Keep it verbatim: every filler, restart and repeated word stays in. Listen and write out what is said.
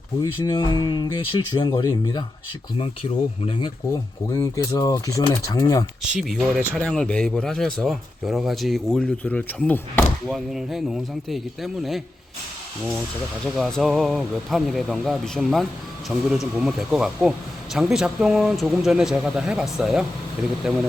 보이시는 게 실주행거리입니다. 십구만 킬로 운행했고, 고객님께서 기존에 작년 십이월에 차량을 매입을 하셔서 여러가지 오일류들을 전부 교환을 해 놓은 상태이기 때문에 뭐 제가 가져가서 외판이라던가 미션만 정비를 좀 보면 될 것 같고, 장비 작동은 조금 전에 제가 다 해봤어요. 그렇기 때문에.